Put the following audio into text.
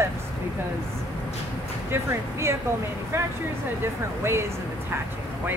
Because different vehicle manufacturers had different ways of attaching the wiper.